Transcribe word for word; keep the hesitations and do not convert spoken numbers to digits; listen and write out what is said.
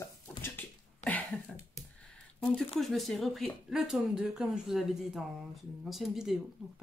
Donc du coup, je me suis repris le tome deux, comme je vous avais dit dans une ancienne vidéo. Donc